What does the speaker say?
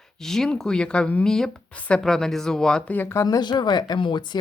Жінкою, яка вміє все проаналізувати, яка не живе емоціями.